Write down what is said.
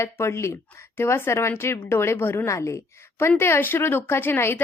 पडली तेव्हा सर्वांचे डोळे भरून आले. पण ते अश्रू दुःखाचे नाही.